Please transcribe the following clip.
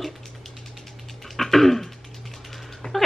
Okay.